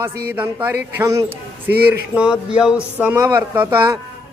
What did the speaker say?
ఆసీదంతరిక్షం శీర్ష్ణోద్యౌ సమవర్తత.